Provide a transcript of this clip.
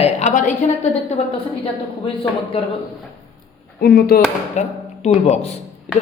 আবার এইখানে একটা দেখতে পাচ্ছেন, এটা একটা খুবই চমৎকার উন্নত একটা টুল বক্স। এটা।